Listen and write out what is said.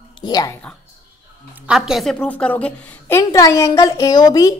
ये आएगा। आप कैसे प्रूफ करोगे? In triangle AOB।